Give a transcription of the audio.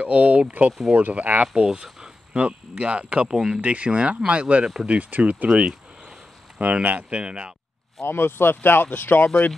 Old cultivars of apples. Oh, got a couple in the Dixieland. I might let it produce 2 or 3. Other than that, thin it out. Almost left out the strawberry.